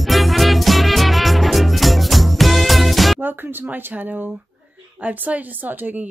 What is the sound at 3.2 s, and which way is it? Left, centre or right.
Music, right.